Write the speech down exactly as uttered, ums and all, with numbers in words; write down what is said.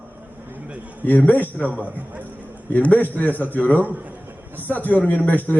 yirmi beş. yirmi beş liram var. yirmi beş liraya satıyorum. Satıyorum yirmi beş liraya.